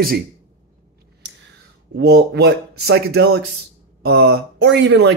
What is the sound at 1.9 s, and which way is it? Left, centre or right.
Speech, right.